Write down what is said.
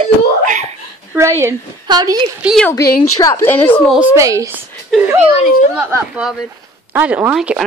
Ryan, how do you feel being trapped in a small space? To be honest, I'm not that bothered. I don't like it when